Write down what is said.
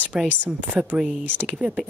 Spray some Febreze to give it a bit